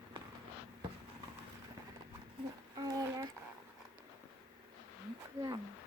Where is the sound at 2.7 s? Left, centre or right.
Centre.